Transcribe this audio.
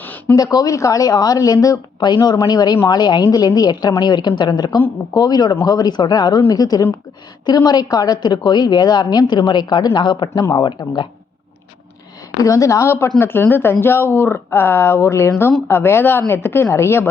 இந்த கோவில் காலை 6லேருந்து 11 மணி வரை, மாலை 5லேருந்து 8:30 மணி வரைக்கும் திறந்திருக்கும். கோவிலோட முகவரி சொல்கிறேன். அருள்மிகு திருமறைக்காடு திருக்கோயில், வேதாரண்யம், திருமறைக்காடு, நாகப்பட்டினம் மாவட்டம்ங்க. இது வந்து நாகப்பட்டினத்துலேருந்து தஞ்சாவூர் ஊர்லேருந்தும் வேதாரண்யத்துக்கு நிறைய.